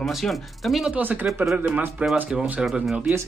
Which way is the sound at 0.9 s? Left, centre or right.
Right.